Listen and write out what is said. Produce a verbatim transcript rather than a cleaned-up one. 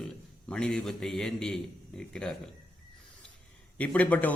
மணி தீபத்தை ஏந்தி நிற்கிறார்கள். இப்படிப்பட்ட.